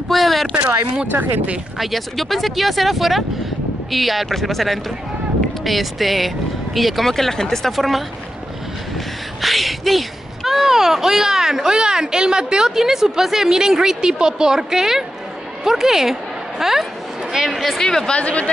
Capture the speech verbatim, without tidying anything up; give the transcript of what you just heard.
Puede ver, pero hay mucha gente. Allá, yo pensé que iba a ser afuera y al parecer va a ser adentro. Este, y ya como que la gente está formada. Ay, sí. Oh, oigan, oigan, el Mateo tiene su pase de meet and greet tipo, ¿por qué? ¿Por qué? ¿Ah? Eh, es que mi papá se cuenta.